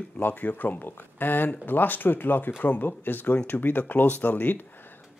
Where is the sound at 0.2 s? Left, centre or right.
Left.